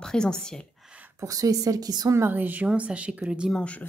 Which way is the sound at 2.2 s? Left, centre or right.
Right.